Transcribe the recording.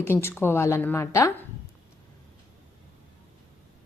ఉడికించుకోవాలన్నమాట.